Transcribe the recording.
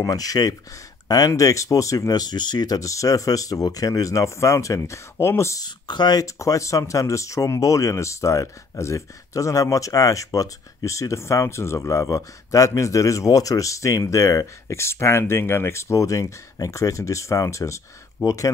And shape and the explosiveness, you see it at the surface. The volcano is now fountaining, almost quite sometimes a Strombolian style, as if it doesn't have much ash, but you see the fountains of lava. That means there is water steam there, expanding and exploding and creating these fountains. Volcano.